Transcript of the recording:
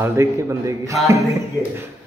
खाल देख के बंदे की। खाल देख के।